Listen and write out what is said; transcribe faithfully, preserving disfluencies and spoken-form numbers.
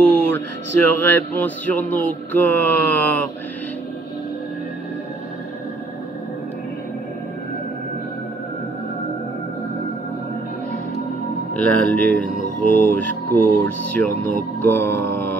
Se répand sur nos corps. La lune rouge coule sur nos corps.